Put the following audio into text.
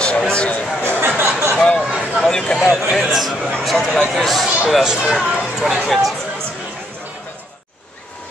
So it's, well, you can now print something like this with us for 20 quid.